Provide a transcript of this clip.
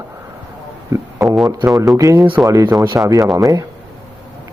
ဟိုကျွန်တော် location ဆိုတာလေးကျွန်တော်ရှာပေးရပါမယ်။